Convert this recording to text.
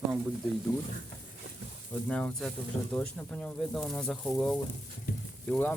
Мабуть, дійдуть. Одне оце то вже точно по ньому видно, воно захололо. І.